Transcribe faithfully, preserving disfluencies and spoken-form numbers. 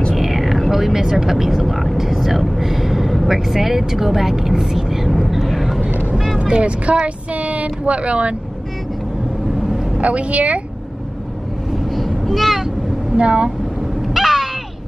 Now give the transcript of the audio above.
Yeah, but we miss our puppies a lot, so we're excited to go back and see them. There's Carson. What, Rowan? Are we here? No. No.